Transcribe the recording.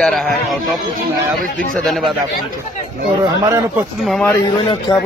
जा रहा है और टॉप 6 में आया। अब इस दिल से धन्यवाद आप उनको। और हमारे अनुपस्थिति में हमारी हीरोइन क्या।